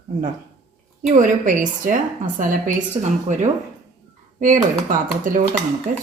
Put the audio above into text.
ഉണ്ടോ? ഈ ഒരു പേസ്റ്റ്, മസാല പേസ്റ്റ് നമുക്കൊരു വേറൊരു പാത്രത്തിലോട്ട് നമുക്ക്